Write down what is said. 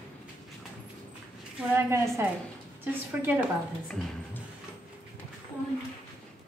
What am I gonna say? Just forget about this. Done.